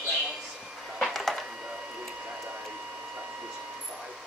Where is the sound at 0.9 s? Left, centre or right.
Centre.